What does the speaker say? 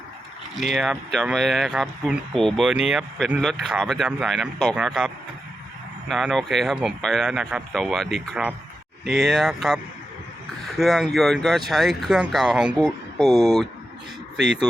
นี่ครับจำไว้นะครับคุณปู่เบอร์นี้ครับเป็นรถขาประจำสายน้ำตกนะครับ นะโอเคครับผมไปแล้วนะครับ สวัสดีครับ นี่นะครับ เครื่องยนต์ก็ใช้เครื่องเก่าของปู่